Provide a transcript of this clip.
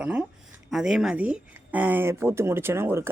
அதே மாதிரி பூத்து முடிச்சோன்னே ஒரு.